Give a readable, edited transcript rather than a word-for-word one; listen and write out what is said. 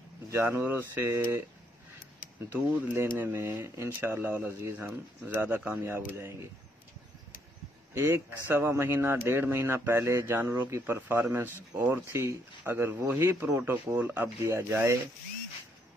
जानवरों से दूध लेने में इंशाअल्लाह अज़ीज़ हम ज़्यादा कामयाब हो जाएंगे। एक सवा महीना, 1.5 महीना पहले जानवरों की परफॉर्मेंस और थी, अगर वही प्रोटोकॉल अब दिया जाए।